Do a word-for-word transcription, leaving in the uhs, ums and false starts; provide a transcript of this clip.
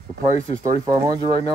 The price is thirty-five hundred right now.